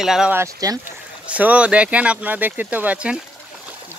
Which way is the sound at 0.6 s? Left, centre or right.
Right.